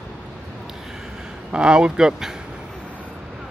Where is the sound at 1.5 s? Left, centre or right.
Centre.